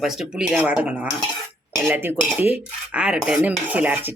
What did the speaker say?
First புளி தான் வதக்கணும். எல்லாத்தையும் கொட்டி ஆறட்டுன்னு மிக்சியில் அரைச்சி.